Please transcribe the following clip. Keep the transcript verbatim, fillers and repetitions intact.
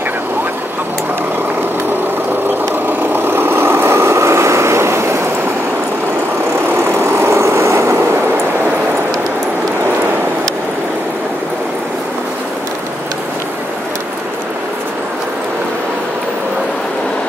Через вулицю Соборну.